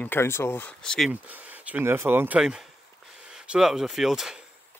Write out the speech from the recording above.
Council scheme. It's been there for a long time. So that was a field.